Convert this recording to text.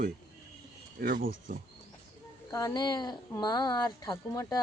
এটা প্রশ্ন। কানে মা আর ঠাকুমাটা।